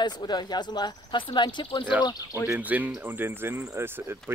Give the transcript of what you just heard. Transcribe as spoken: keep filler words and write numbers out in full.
Oder ja, so mal, hast du mal einen Tipp und so. Ja, und den Sinn, und den Sinn, es bringt